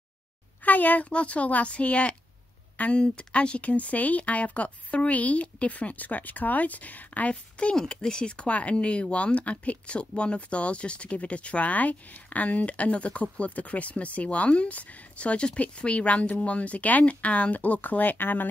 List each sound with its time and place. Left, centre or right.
0.7 s a child's voice: left